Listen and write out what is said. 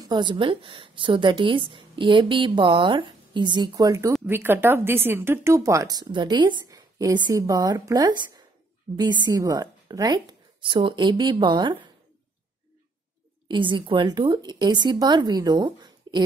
Possible. So that is AB bar is equal to, we cut off this into two parts, that is AC bar plus BC bar, right? So AB bar is equal to AC bar we know,